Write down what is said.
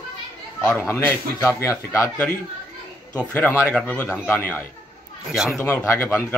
और हमने एसपी साहब के यहाँ शिकायत करी तो फिर हमारे घर पे वो धमकाने आए कि हम तुम्हें उठा के बंद कर।